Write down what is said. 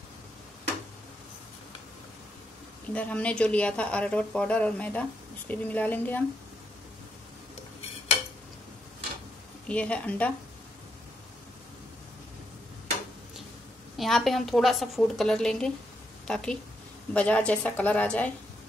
इधर हमने जो लिया था अरारोट पाउडर और मैदा, उसके भी मिला लेंगे हम। ये है अंडा। यहाँ पे हम थोड़ा सा फूड कलर लेंगे ताकि बाजार जैसा कलर आ जाए।